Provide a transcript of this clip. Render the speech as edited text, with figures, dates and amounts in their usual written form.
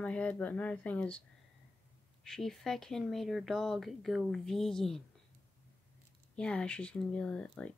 My head, but another thing is, she feckin' made her dog go vegan. Yeah, she's gonna be like,